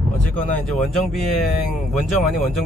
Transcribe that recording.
어쨌거나 이제 원정 비행, 원정 아닌 원정.